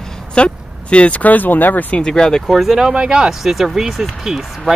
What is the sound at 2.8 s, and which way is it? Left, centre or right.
Speech, right.